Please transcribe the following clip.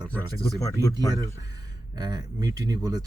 তারপর আসতেছে BDR এর মিউটিনি বলে।